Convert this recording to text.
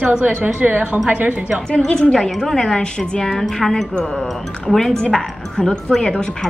校的作业全是航拍，全是学校。就疫情比较严重的那段时间，他那个无人机把很多作业都是拍。